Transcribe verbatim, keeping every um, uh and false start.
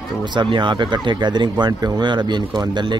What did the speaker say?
तो वो सब यहाँ पे इकट्ठे गैदरिंग पॉइंट पे हुए हैं और अभी इनको अंदर ले।